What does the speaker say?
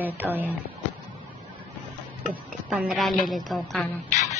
लेता हूँ यार, 15 ले लेता हूँ खाना।